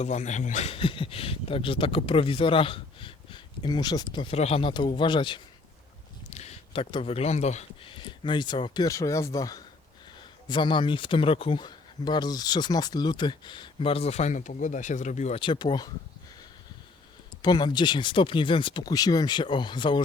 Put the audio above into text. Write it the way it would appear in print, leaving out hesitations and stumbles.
Także tako prowizora i muszę to trochę na to uważać. Tak to wygląda. No i co? Pierwsza jazda za nami w tym roku. Bardzo 16 luty. Bardzo fajna pogoda się zrobiła, ciepło. Ponad 10 stopni, więc pokusiłem się o założenie.